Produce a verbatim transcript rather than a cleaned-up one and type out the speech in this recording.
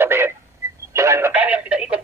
Dengan rekan yang tidak ikut.